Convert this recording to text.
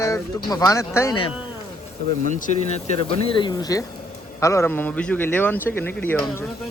ટૂંકમાં ભાણે જ થાય ને એમ. તો ભાઈ, મંચુરિયન અત્યારે બની રહ્યું છે. હાલો રમવામાં, બીજું કંઈ લેવાનું છે કે નીકળી આવવાનું છે?